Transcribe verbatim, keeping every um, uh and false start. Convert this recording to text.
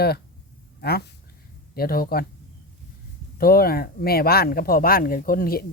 อ เอา เดี๋ยวโทรก่อน โทรนะแม่บ้านกับพ่อบ้านกับคนเฮ็ด